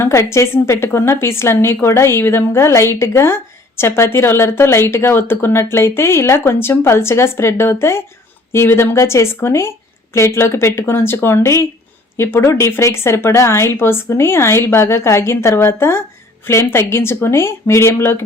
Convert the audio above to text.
Cut చేసి పెట్టుకున్న పీసులన్నీ కూడా ఈ విధంగా లైట్గా చపాతీ రోలర్తో లైట్గా ఒత్తుకున్నట్లయితే ఇలా కొంచెం పల్చగా స్ప్రెడ్ అవుతాయి. ఈ విధంగా చేసుకుని ప్లేట్లోకి పెట్టుకుని ఉంచుకోండి. ఇప్పుడు డీప్ ఫ్రైకి సరిపడా ఆయిల్ పోసుకుని ఆయిల్ బాగా కాగిన తర్వాత ఫ్లేమ్ తగ్గించుకుని మీడియంలోకి.